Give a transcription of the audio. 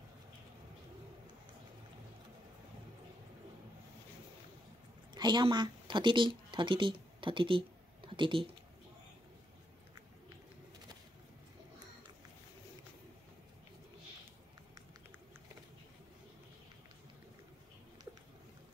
还要吗？头弟弟，头弟弟，头弟弟，头弟弟。